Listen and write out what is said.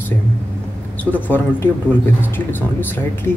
Same. So the formability of dual phase steel is only slightly